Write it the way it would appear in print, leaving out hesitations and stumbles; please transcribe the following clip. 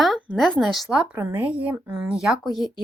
Не знайшла про неї ніякої.